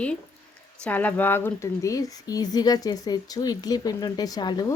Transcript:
చాలా బాగుంటుంది, ఈజీగా చేసేయచ్చు. ఇడ్లీ పిండి ఉంటే చాలు.